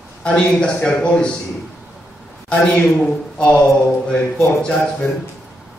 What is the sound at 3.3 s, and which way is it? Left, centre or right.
Speech, centre.